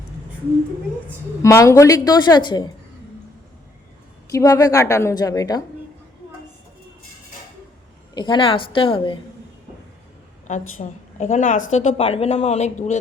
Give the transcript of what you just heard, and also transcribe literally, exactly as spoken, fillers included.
শুনতে পেয়েছি। মাঙ্গলিক দোষ আছে, কিভাবে কাটানো যাবে এটা? এখানে আসতে হবে। আচ্ছা, এখানে আসতে তো পারবে না, আমার অনেক দূরে।